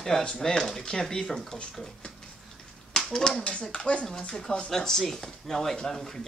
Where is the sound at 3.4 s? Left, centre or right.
Left.